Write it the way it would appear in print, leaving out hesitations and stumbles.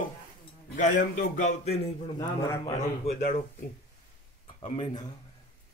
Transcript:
ગાયમ તો ગાવતી નહીં, પણ મારા કોઈ દાડો અમે ના.